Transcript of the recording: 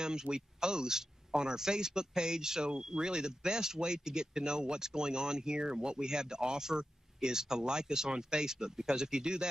We post on our Facebook page. So really the best way to get to know what's going on here and what we have to offer is to like us on Facebook, because if you do that,